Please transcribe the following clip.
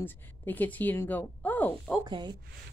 They could see it and go, oh, okay.